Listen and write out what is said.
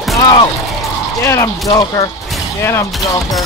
No! Get him, Joker! Get him, Joker!